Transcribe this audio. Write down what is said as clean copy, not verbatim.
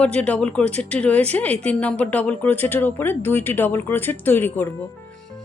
যে ডবল ক্রোচেটটি রয়েছে, এই 3 নম্বর ডবল ক্রোচেটের ওপরে 2টি ডবল ক্রোচেট তৈরি করব।